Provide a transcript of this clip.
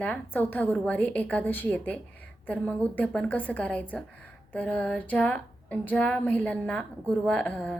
चौथा गुरुवारी एकादशी येते, तर मग उद्यापन कसं करायचं? तर ज्या ज्या महिलांना गुरुवार.